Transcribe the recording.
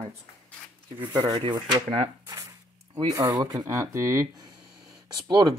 Right, give you a better idea what you're looking at. We are looking at the Xplodiv